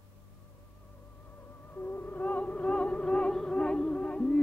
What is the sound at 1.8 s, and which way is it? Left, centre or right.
Music, left.